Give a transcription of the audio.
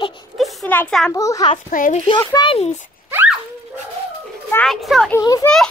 This is an example how to play with your friends. Right, so Evie.